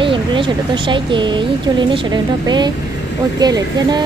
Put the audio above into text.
Những cái này sẽ được tôi say chị nhưng cho lên nó sẽ được cho bé ok lại thế nó.